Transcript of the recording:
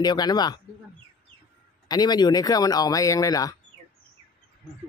เดียวกันหรือเปล่า อันนี้มันอยู่ในเครื่องมันออกมาเองเลยเหรอ?